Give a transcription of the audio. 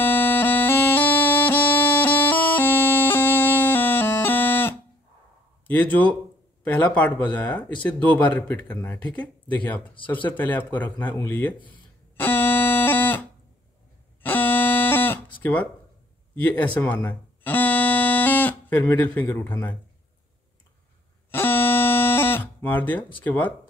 ये जो पहला पार्ट बजाया इसे दो बार रिपीट करना है, ठीक है। देखिए आप सबसे पहले आपको रखना है उंगली ये, इसके बाद ये ऐसे मारना है, फिर मिडिल फिंगर उठाना है, मार दिया। उसके बाद